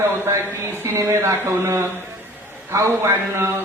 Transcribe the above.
होता की सिनेमे दाखवणं, खाऊ वाढणं.